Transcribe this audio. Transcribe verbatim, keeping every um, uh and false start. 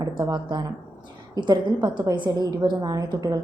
അടുത്ത വാഗ്ദാനം. ഇത്തരത്തിൽ പത്ത് പൈസയുടെ ഇരുപത് നാണയത്തുട്ടുകൾ.